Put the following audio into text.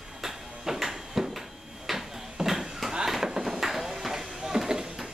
Ha?